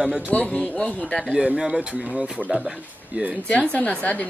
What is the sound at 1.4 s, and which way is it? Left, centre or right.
Speech, centre.